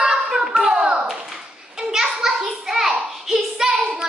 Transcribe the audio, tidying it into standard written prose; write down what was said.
Unstoppable! And guess what he said? He said he's